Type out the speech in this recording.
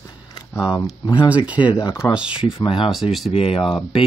When I was a kid, across the street from my house, there used to be a